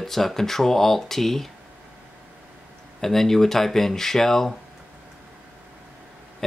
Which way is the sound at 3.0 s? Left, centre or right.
Centre.